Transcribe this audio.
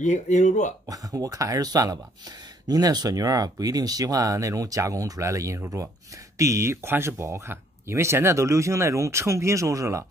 银手镯。我看还是算了吧。你那孙女儿不一定喜欢那种加工出来的银手镯。第一，款式不好看，因为现在都流行那种成品首饰了。